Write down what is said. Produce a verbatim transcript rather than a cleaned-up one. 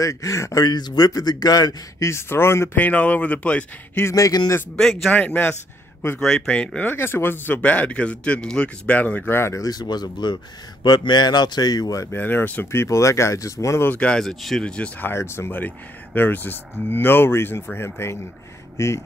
I mean, he's whipping the gun. He's throwing the paint all over the place. He's making this big giant mess with gray paint. And I guess it wasn't so bad because it didn't look as bad on the ground. At least it wasn't blue. But man, I'll tell you what, man, there are some people. That guy, just one of those guys that should have just hired somebody. There was just no reason for him painting. He.